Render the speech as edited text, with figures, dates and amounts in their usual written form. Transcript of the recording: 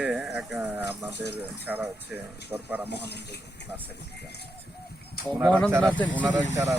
এক আপনাদের চারা হচ্ছে গড়পাড়া মহানন্দ নার্সারি থেকে আনা হচ্ছে। মহানন্দ নার্সারি। ওনারা চারা।